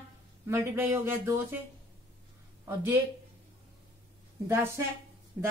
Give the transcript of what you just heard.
Multiply हो गया 2 से, और जे 10 है।